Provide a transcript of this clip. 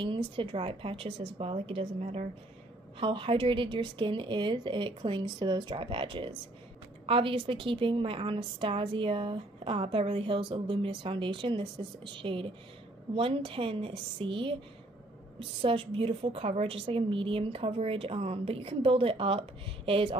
To dry patches as well. Like, it doesn't matter how hydrated your skin is, it clings to those dry patches. Obviously keeping my Anastasia Beverly Hills Illuminous Foundation. This is shade 110C. Such beautiful coverage. It's like a medium coverage, but you can build it up. It is